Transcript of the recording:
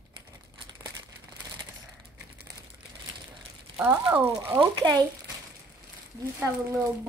Oh, okay. These have a little.